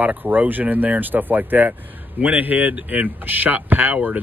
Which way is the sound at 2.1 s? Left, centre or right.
Right.